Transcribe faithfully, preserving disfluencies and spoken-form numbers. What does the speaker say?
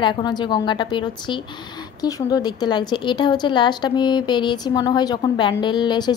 এখন হচ্ছে গঙ্গাটা পেরোচ্ছি, কি সুন্দর দেখতে লাগছে। এটা হচ্ছে লাস্ট আমি পেরিয়েছি মনে হয় যখন ব্যান্ডেল এসে।